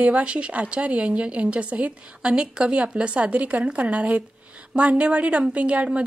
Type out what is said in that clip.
देवाशिष आचार्य यांच्यासहित अनेक कवी आपलं सादरीकरण करणार आहेत. भांडेवाडी डम्पिंग यार्डमध्ये.